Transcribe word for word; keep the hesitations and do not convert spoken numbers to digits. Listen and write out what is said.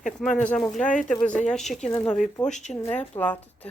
Як в мене замовляєте, ви за ящики на Новій пошті не платите.